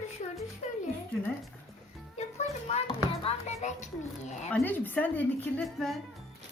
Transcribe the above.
Şöyle şöyle. Üstüne. Yaparım anne, ben bebek miyim? Anneciğim, sen de elini kirletme.